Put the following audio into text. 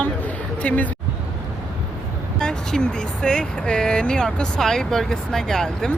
Temiz. Şimdi ise New York'un sahil bölgesine geldim.